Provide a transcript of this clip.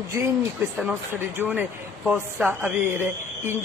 Ingegni questa nostra regione possa avere.